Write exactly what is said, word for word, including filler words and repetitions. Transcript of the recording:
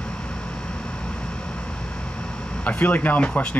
I feel like now I'm questioning.